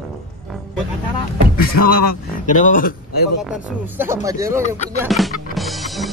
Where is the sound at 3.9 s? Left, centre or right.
Centre.